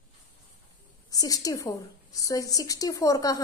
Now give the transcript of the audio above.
64। 64 का।